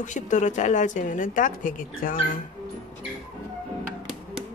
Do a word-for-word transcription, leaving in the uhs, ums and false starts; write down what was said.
육십 도로 잘라주면 딱 되겠죠.